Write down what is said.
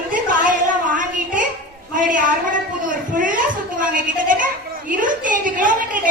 வந்து காயெல்லாம் வாங்கிட்டு மறுபடியும் அரவணைப்புதூர் ஃபுல்லா சுத்துவாங்க. கிட்டத்தட்ட 25 கிலோமீட்டர்.